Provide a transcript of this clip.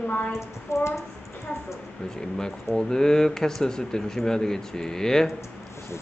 My cold castle. 그렇지. In my cold castle 쓸 때 조심해야 되겠지.